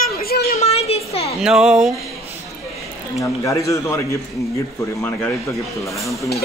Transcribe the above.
সঙ্গে মাই দিছে। নো। গাড়ি যদি তোমার গিফট করি, মানে গাড়ি তো গিফট করলাম, এখন তুমি।